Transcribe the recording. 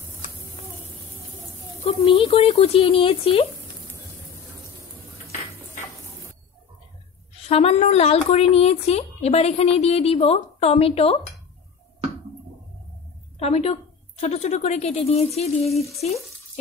খুব মিহি করে কুচিয়ে নিয়েছি, সামান্য লাল করে নিয়েছি। এবার এখানে দিয়ে দিব টমেটো। টমেটো ছোট ছোট করে কেটে নিয়েছি, দিয়ে দিচ্ছি।